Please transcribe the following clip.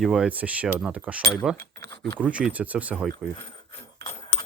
Вдівається ще одна така шайба і вкручується це все гайкою.